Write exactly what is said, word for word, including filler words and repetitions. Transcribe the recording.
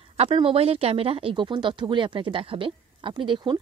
আপনার মোবাইলের ক্যামেরা এই গোপন তথ্যগুলি আপনাকে দেখাবে। আপনি দেখুন।